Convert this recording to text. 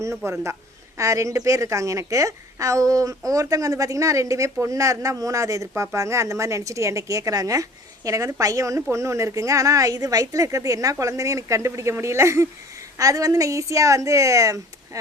பொண்ணு பிறந்தா. ரெண்டு பேர் இருக்காங்க எனக்கு. ஒவ்வொருத்தவங்க வந்து பார்த்திங்கன்னா ரெண்டுமே பொண்ணாக இருந்தால் மூணாவது எதிர்பார்ப்பாங்க. அந்த மாதிரி நினச்சிட்டு என்கிட்ட கேட்குறாங்க. எனக்கு வந்து பையன் ஒன்று பொண்ணு ஒன்று இருக்குங்க. ஆனால் இது வயிற்றுல இருக்கிறது என்ன குழந்தைன்னு எனக்கு கண்டுபிடிக்க முடியல. அது வந்து நான் ஈஸியாக வந்து.